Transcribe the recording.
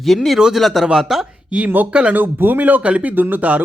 ఎన్ని రోజుల తర్వాత ఈ మొక్కలను భూమిలో కలిపి దున్నుతారు?